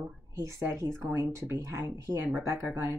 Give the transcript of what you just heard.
He said he's going to be he and Rebecca are going